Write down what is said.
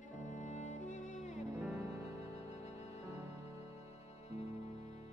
(no speech)